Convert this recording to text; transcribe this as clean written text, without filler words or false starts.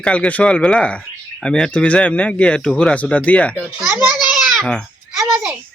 কালকে সকালবেলা আমি আর তুমি যাই এমনি গিয়ে একটু হুড়া সুরা দিয়া। হ্যাঁ।